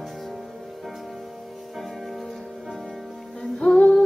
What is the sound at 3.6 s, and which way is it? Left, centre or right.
Music, left.